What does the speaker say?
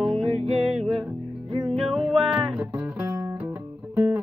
Again, well, you know why.